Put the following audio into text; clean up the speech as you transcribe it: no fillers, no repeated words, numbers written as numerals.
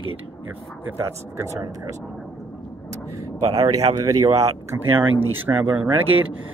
If that's a concern of yours. But I already have a video out comparing the Scrambler and the Renegade.